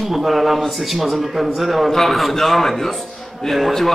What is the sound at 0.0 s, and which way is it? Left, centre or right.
Speech, centre.